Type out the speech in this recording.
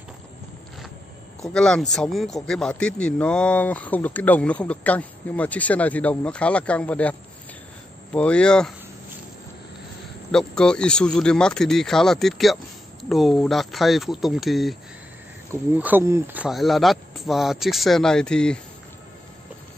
Có cái làn sóng của cái bả tít nhìn nó không được, cái đồng nó không được căng, nhưng mà chiếc xe này thì đồng nó khá là căng và đẹp. Với động cơ Isuzu D-Max thì đi khá là tiết kiệm, đồ đạc thay phụ tùng thì cũng không phải là đắt. Và chiếc xe này thì